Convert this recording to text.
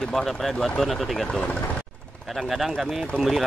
Di bawah daripada 2 ton atau 3 ton. Kadang-kadang kami pembeli.